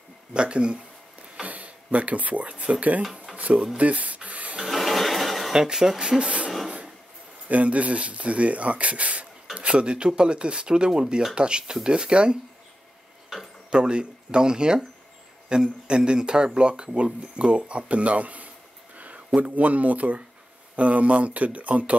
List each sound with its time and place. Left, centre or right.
0.3 s speech: right
3.7 s rub: right
4.6 s a sound: centre
5.5 s speech: centre
13.7 s speech: right
18.9 s a sound: right
19.4 s speech: right